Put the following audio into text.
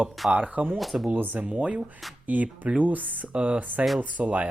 Архаму, це було зимою, і плюс sale Solaire.